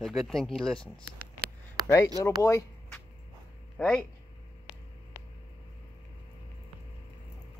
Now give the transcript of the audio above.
A good thing he listens. Right, little boy? Right?